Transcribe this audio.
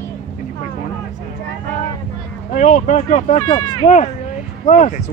And you play corner? Hey, oh, back up, back up. Left, left. Okay, so.